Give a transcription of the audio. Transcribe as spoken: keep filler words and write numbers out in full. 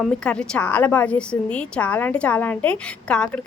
Mummy curry చాలా బాగా చేస్తుంది. చాలా అంటే చాలా అంటే కాకర.